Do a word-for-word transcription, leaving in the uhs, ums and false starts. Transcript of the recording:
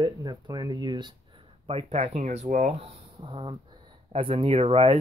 And I plan to use bikepacking as well um, as the need arises.